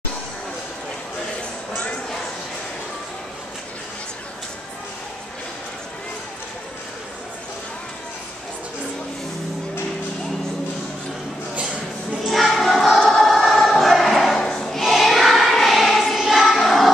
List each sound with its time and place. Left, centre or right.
12.3 s music: centre
13.1 s choir: centre